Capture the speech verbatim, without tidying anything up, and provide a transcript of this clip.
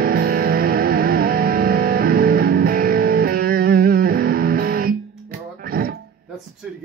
All right, that's the two together.